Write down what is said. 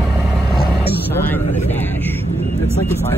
Sign the dash. It's like it's.